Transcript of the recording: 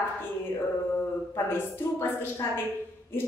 Pamest trupas kažką tai. Ir